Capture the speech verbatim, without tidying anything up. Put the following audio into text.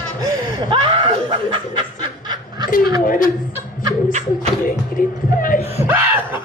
Meu Deus, tem horas que eu só queria gritar.